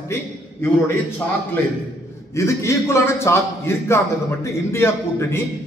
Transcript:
இவருடைய சார்ட்ல இருக்கு. இதுக்கு ஈக்குவலான சார்ட் இருக்காங்கிறது மட்டும் இந்தியா கூட்டணி.